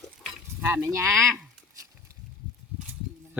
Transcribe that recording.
ค่ะแม่ย่า